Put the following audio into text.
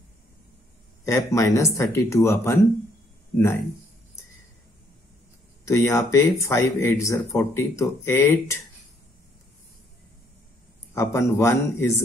F minus 32 upon 9। तो यहाँ पे 5 8 40, तो 8 upon 1 is